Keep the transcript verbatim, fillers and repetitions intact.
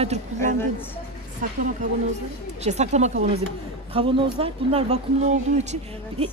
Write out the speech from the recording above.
Kullandığım saklama kavanozları, şey saklama kavanozu, kavanozlar bunlar vakumlu olduğu için bir de.